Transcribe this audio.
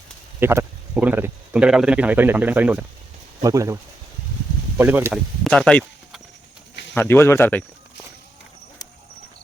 ते खातात, उकडून खातात ते. तुमच्याकडे काय बोलतात ते नक्की सांगा. करिंद, आमच्याकडे करिंद बोलतात. भरपूर झाले, पडले बघा खाली. चारताईत हा, दिवसभर चारताईत.